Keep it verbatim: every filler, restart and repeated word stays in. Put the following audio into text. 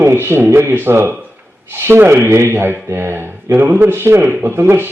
신, 여기서 신을 얘기할 때 여러분들 신을 어떤 걸